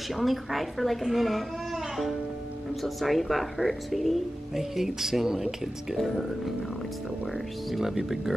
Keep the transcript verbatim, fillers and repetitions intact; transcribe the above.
She only cried for like a minute. I'm so sorry you got hurt, sweetie. I hate seeing my kids get hurt. I know, it's the worst. We love you, big girl.